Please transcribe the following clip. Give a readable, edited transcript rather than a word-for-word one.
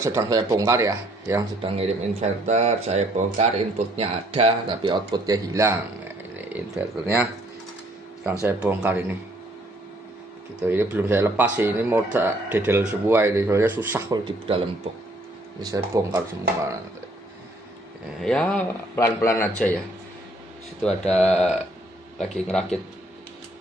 Sedang saya bongkar ya, yang sedang ngirim inverter saya bongkar, inputnya ada tapi outputnya hilang. Nah, ini inverternya sedang saya bongkar ini. Gitu, ini belum saya lepas sih, ini mau dedel semua ini, soalnya susah kalau di dalam box. Ini saya bongkar semua. Ya pelan-pelan aja ya. Situ ada lagi ngerakit.